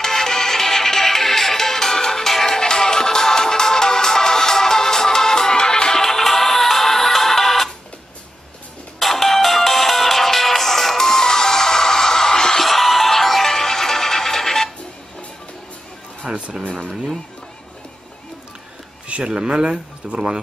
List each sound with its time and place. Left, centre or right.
0.0 s music: centre
9.0 s music: centre
12.6 s music: centre
16.3 s a sound: right
19.2 s speech: right